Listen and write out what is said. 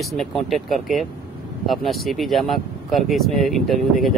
इसमें कांटेक्ट करके अपना सीवी जमा करके इसमें इंटरव्यू देके।